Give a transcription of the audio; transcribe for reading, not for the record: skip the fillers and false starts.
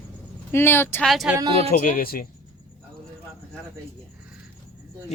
নে, ওর ছাল ছাড়ানো হয়ে পুরো ঠকে গেছে। গেছি।